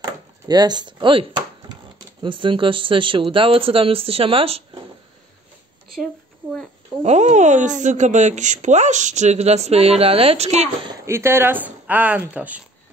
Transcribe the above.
Jest. Oj! Justynko, się udało. Co tam, Justysia, masz? Ciepłe. O, Justynka ma jakiś płaszczyk dla swojej laleczki. I teraz Antoś.